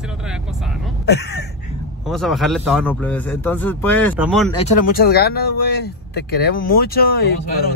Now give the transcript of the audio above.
Otra cosa, ¿no? Vamos a bajarle tono, plebes. Entonces, pues, Ramón, échale muchas ganas, güey. Te queremos mucho. Y pues,